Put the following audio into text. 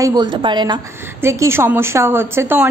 বলতে পারে না যে কি সমস্যা হচ্ছে। তো।